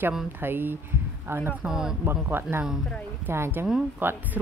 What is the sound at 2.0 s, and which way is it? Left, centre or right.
Speech, right.